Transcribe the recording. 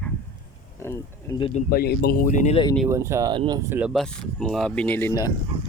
Ando doon pa yung ibang huli nila, iniwan sa ano, sa labas, mga binili na.